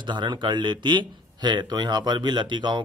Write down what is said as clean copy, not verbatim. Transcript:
धारण कर लेती है। तो यहाँ पर भी लतिकाओं।